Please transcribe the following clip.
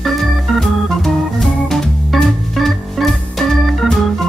(no speech)